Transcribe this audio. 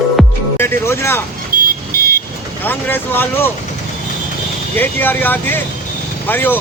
నేటి రోజున కాంగ్రెస్ వాళ్ళు కేటీఆర్ గారిని మరియు.